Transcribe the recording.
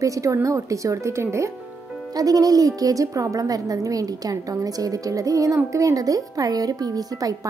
വെച്ചിട്ട് ഒന്ന് ഒട്ടിച്ചു കൊടുത്തിട്ടുണ്ട്. അതിങ്ങനെ ലീക്കേജ് പ്രോബ്ലം വരുന്നതിന് വേണ്ടിയിട്ടാണ് കേട്ടോ അങ്ങനെ ചെയ്തിട്ടുള്ളത്. ഇനി നമുക്ക് വേണ്ടത് പഴയൊരു PVC pipe.